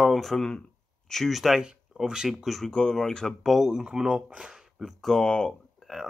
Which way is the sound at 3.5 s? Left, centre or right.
Centre.